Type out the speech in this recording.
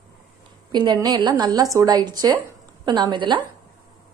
இந்த எண்ணெய் எல்லாம் நல்லா சூடாயிடுச்சு. இப்போ நாம் இதில்